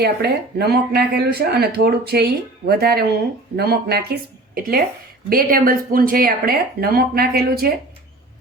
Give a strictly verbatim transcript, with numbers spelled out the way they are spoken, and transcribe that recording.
આપણે નમક નાખેલું છે અને થોડુંક છે એ વધારે હું નમક નાખીશ, એટલે બે ટેબલ સ્પૂન છે એ આપણે નમક નાખેલું છે.